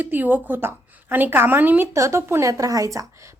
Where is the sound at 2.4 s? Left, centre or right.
Right.